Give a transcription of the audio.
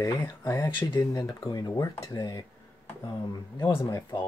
I actually didn't end up going to work today. It wasn't my fault.